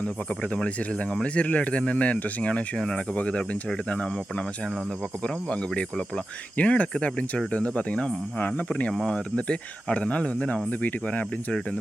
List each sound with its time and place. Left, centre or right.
1.1 s speech: centre
5.2 s speech: centre